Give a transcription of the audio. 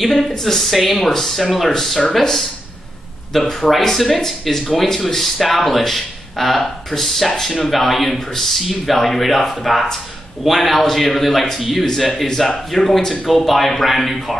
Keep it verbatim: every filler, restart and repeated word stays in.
Even if it's the same or similar service, the price of it is going to establish uh, perception of value and perceived value right off the bat. One analogy I really like to use is that you're going to go buy a brand new car.